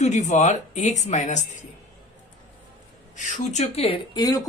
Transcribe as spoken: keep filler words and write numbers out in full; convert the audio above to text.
To the power x minus three সূচকের এরকম।